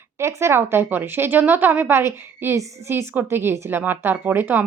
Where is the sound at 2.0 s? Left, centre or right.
Right.